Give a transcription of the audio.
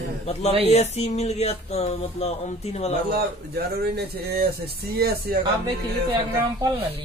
मतलब एसी मिल गया तो मतलब अंतिम वाला। मतलब जरूरी नहीं है AS CSC। आप देखिए, ये तो एग्जांपल ना।